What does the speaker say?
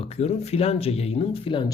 Bakıyorum filanca yayının filanca.